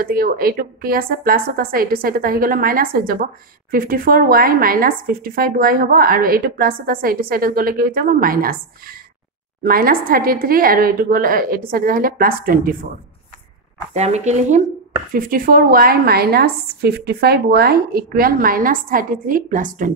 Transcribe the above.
গতিকে এইটো কি আছে? প্লাছত আছে, এইটো চাইডত আহি গ'লে মাইনাছ হৈ যাব। 54y minus 55y হ'ব আৰু এইটো প্লাছত আছে, এইটো চাইডত গ'লে কি হৈ যাব? মাইনাছ 33 আৰু এইটো গ'লে, এইটো চাইডত আহিলে প্লাছ 24। তে আমি কি লিখিম? 54y minus 55y equal minus 33 plus 20।